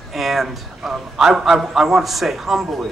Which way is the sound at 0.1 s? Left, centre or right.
Centre.